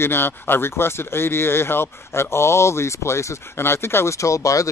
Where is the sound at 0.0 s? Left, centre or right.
Left.